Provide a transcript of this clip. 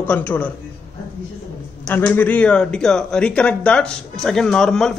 Controller. And when we reconnect that, it's again normal.